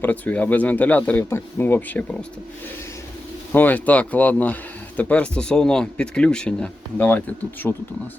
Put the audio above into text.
Працює, а без вентиляторів так, ну, взагалі просто. Ой, так, ладно. Тепер стосовно підключення. Давайте тут, що тут у нас?